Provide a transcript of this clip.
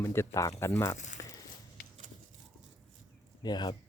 มันจะต่างกันมาก เนี่ยครับ